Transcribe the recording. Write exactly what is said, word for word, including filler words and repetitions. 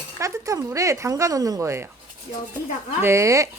따뜻한 물에 담가 놓는 거예요. 여기다가 네.